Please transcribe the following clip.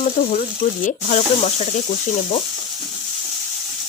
মতো হলুদ গুঁড়ো দিয়ে ভালো করে মশলাটাকে কষিয়ে নেব।